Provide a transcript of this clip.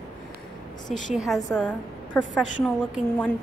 See, she has a professional looking one.